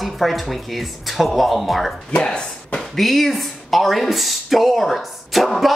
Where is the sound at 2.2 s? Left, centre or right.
Centre.